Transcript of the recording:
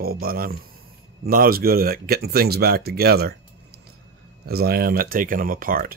But I'm not as good at getting things back together as I am at taking them apart.